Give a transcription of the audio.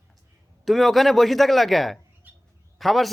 তুমি ওখানে বসে থাকলা কে? খাবার।